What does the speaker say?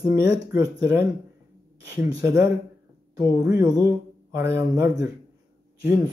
Teslimiyet gösteren kimseler doğru yolu arayanlardır. Cin.